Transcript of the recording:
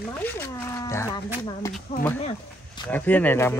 Mới làm đây mà mình khô nha. Ở phía này là.